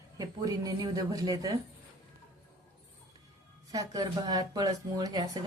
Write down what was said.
हे पुरीने निवद भरले तर साखर, भात, पळसमूळ हे असं.